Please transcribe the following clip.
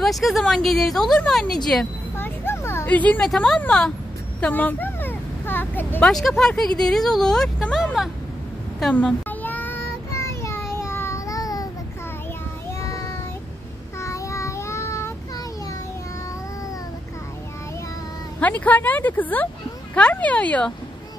Başka zaman geliriz, olur mu anneciğim? Başka mı? Üzülme, tamam mı? Tamam. Başka mı parka? Başka parka gideriz, olur. Tamam mı? Tamam. Hani kar nerede kızım? Kar mı yağıyor?